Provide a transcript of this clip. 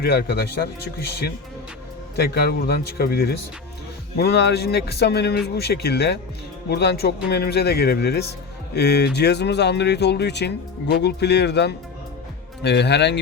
Arkadaşlar. Çıkış için tekrar buradan çıkabiliriz. Bunun haricinde kısa menümüz bu şekilde. Buradan çoklu menümüze de gelebiliriz. Cihazımız Android olduğu için Google Player'dan herhangi